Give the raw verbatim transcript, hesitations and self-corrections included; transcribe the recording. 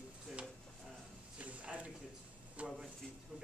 to um, sort of advocates who are going to be, who